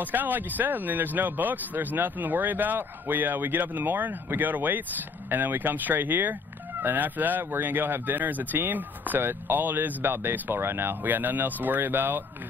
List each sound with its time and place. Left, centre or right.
0.0 s speech: right